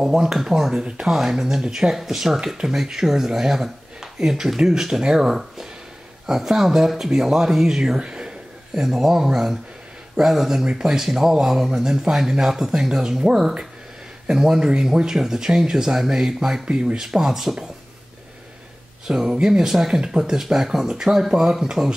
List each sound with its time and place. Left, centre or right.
0.2 s speech: centre
0.7 s speech: centre
10.6 s speech: centre
19.0 s speech: centre